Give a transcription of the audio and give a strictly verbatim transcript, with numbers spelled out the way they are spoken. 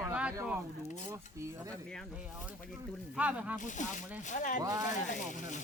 ว่าโจ ดูตีเอาได้ พาไปหาผู้สาวหมดเลย ว้าย